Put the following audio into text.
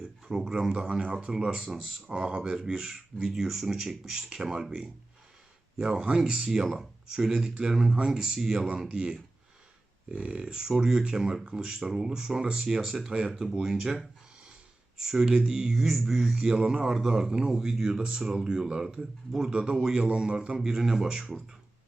Programda hani hatırlarsınız A Haber bir videosunu çekmişti Kemal Bey'in. Ya hangisi yalan? Söylediklerimin hangisi yalan diye soruyor Kemal Kılıçdaroğlu. Sonra siyaset hayatı boyunca söylediği 100 büyük yalanı ardı ardına o videoda sıralıyorlardı. Burada da o yalanlardan birine başvurdu.